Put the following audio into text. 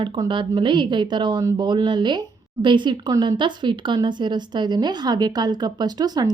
ಮಾಡ್ಕೊಂಡಾದ್ಮೇಲೆ ಈಗ ಈ ಥರ ಒಂದು ಬೌಲ್ನಲ್ಲಿ ಬೇಯಿಸಿಟ್ಕೊಂಡಂಥ ಸ್ವೀಟ್ ಕಾರ್ನ್ನ ಸೇರಿಸ್ತಾ ಇದ್ದೀನಿ. ಹಾಗೆ 1/4 ಕಪ್ಪಷ್ಟು ಸಣ್ಣ.